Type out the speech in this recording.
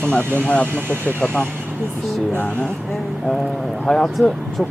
Benim hayatıma çok şey katan bir şey yani. Evet. Hayatı çok